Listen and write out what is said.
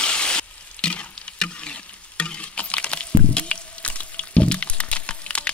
(no speech)